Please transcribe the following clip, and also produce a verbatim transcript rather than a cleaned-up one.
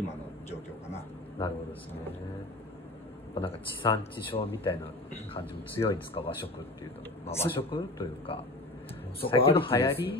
今の状況かな。なるほどですね。やっぱなんか地産地消みたいな感じも強いんですか、和食っていうと。まあ、和食というか、最近の流行り。